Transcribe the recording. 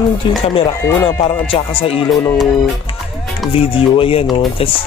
Ito yung camera ko na parang ang tsaka sa ilaw ng video. Ayan o. Tapos,